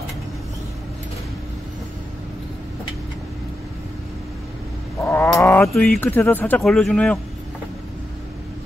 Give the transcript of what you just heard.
아, 또 이 끝에서 살짝 걸려주네요.